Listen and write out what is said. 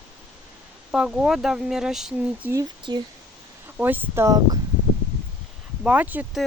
Погода в Мірошниківці ось так. Бачите?